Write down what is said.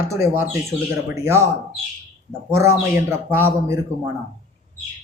கர்த்தருடைய வார்த்தை சொல்லுகிறபடியால் இந்த பொறாமை என்ற பாவம் இருக்குமானால்.